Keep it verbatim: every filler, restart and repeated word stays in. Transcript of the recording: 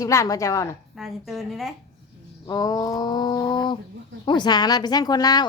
สิบล้านบ่เจ้าเว้าน่ะ น่าจะตื่นนี่แหละ โอ้โอ้สหรัฐไปแซงคนลาว.